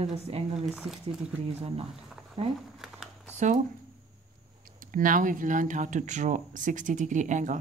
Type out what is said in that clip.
This angle is 60 degrees or not. Okay, so now we've learned how to draw 60-degree angle.